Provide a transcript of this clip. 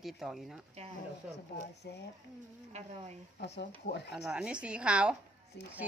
ติดต่ออีกเนาะ จ้า สบายแซ่บ อร่อย เอาซ้อนขวด อร่อย อันนี้สีขาว สี